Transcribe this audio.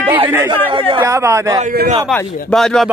क्या बात है, बाजवा।